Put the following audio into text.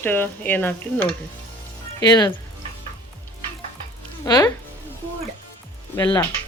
ಏನು ಹಾಕ್ತೀನಿ ನೋಡ್ರಿ. ಏನದು? ಹಾಂ, ಬೆಲ್ಲ.